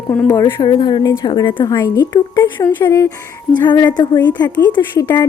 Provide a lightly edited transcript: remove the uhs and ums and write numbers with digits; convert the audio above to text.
কোনো বড় সড়ো ধরনের ঝগড়া তো হয়নি, টুকটাক সংসারের ঝগড়া তো হয়েই থাকে, তো সেটা।